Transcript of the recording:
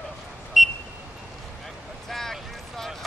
Attack inside.